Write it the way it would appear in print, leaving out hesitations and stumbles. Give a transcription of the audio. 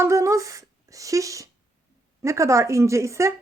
Kullandığınız şiş ne kadar ince ise.